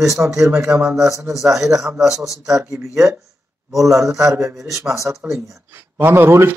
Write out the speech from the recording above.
O'zbekiston terma komandasini zaxira hamda asosiy tarkibiga bolalarni tarbiya berish maqsad qilingan. Mana rolikda.